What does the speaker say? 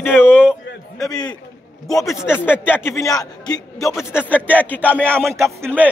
Videyo, epi gon pitit enspektè ki vini, gon pitit enspektè ki kameramann k ap filme.